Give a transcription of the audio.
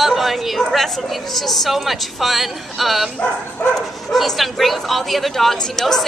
Love on you, wrestle you. It's just so much fun. He's done great with all the other dogs. He knows.